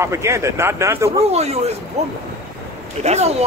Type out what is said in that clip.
Propaganda, not the threw on you his woman. That's